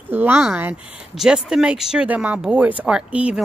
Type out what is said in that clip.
line just to make sure that my boards are even.